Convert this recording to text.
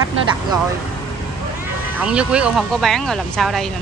Khách nó đặt rồi, ông nhất quyết ông không có bán rồi, làm sao đây? Làm.